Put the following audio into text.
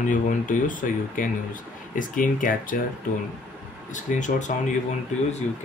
You want to use, so you can use. Screen capture tone, screenshot sound you want to use, you